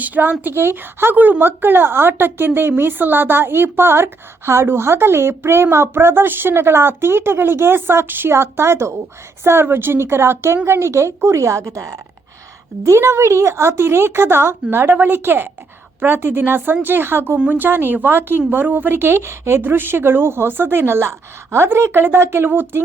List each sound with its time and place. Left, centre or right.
0.0 s a woman's voice: right
12.8 s a woman's voice: right